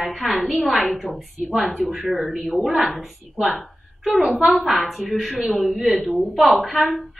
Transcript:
来看另外一种习惯，就是浏览的习惯。这种方法其实适用于阅读报刊。